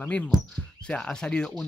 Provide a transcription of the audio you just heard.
Mismo. O sea, ha salido un